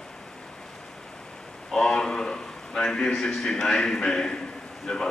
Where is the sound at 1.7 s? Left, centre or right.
Centre.